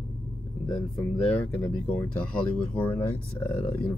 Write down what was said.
And then from there, gonna be going to Hollywood Horror Nights at